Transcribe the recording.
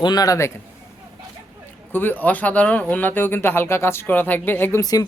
ওড়নাটা দেখেন, খুবই অসাধারণ। ওড়নাতেও কিন্তু হালকা কাজ করা থাকবে, একদম সিম্পল।